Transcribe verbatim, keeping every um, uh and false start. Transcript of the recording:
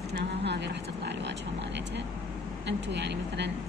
هذه راح تطلع الواجهة مالتها. انتو يعني مثلا.